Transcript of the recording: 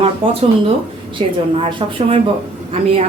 আমার পছন্দ সেজন্য। আর সবসময় আমি।